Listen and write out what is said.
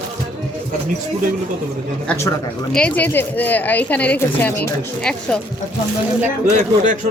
আর mix food এগুলো কত করে? 100 টাকা এগুলো। এই যে এখানে রেখেছি আমি 100। ওটা 100।